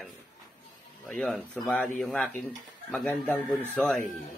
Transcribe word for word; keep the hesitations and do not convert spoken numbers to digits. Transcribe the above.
Ayun, sumali yung aking magandang bunsoy.